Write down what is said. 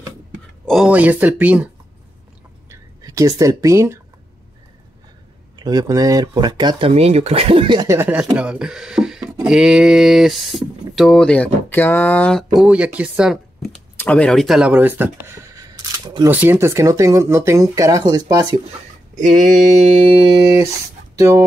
Oh, ahí está el pin. Aquí está el pin. Lo voy a poner por acá también. Yo creo que lo voy a llevar al trabajo. Esto de acá. Uy, aquí están. A ver, ahorita la abro esta. Lo siento, es que no tengo un carajo de espacio. Esto.